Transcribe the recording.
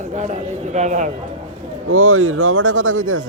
ওই রবার্টের কথা কইতে আছে।